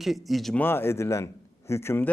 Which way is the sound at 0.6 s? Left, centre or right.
Left.